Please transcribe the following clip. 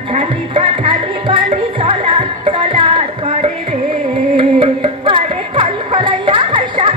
ঢালি পাঠালি পানি চলা চলা করে রে। আরে খলখলাইয়া হাসা।